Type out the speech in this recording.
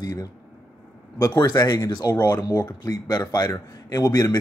Even. But Cory Sandhagen just overall the more complete, better fighter, and will be the mixed